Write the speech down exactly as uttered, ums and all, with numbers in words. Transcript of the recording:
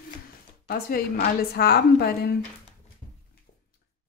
Was wir eben alles haben bei den